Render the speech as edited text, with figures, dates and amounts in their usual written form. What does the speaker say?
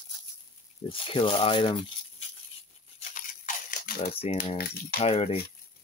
This killer item. Let's see in its entirety.